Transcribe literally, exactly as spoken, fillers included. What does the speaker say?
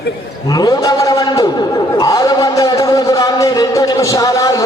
మూడవ రౌండ్ ఆరు వందల అడుగుల దూరాన్ని రెండు నిమిషాల.